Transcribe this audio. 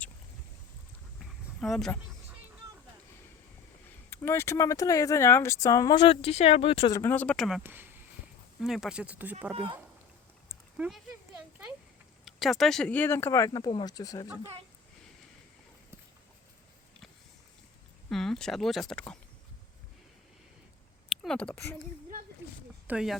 No dobrze. No jeszcze mamy tyle jedzenia, wiesz co, może dzisiaj albo jutro zrobię, no zobaczymy. No i patrzcie, co tu się porobiło. Więcej? Ciasto, jeszcze jeden kawałek na pół możecie sobie wziąć. Siadło ciasteczko. No to dobrze. Będzie zdrowy i To i ja.